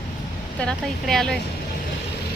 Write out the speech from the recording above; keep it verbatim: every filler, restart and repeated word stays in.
तर आता इकडे आलोय.